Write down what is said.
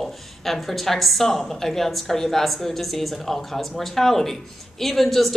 and protects some against cardiovascular disease and all-cause mortality. Even just